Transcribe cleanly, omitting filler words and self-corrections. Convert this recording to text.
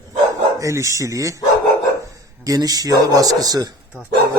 El işçiliği, geniş yalı baskısı. Tahtalar.